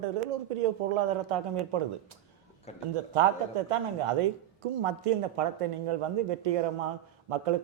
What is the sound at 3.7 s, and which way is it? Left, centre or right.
A man's voice, right.